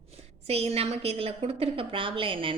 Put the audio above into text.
so நமக்கு இதில் கொடுத்துருக்க ப்ராப்ளம் என்னென்னா,